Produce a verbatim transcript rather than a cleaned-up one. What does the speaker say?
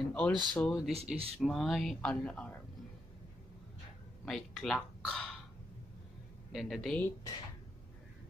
And also, this is my alarm, my clock. Then the date.